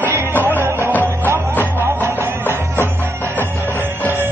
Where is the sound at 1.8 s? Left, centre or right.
Right.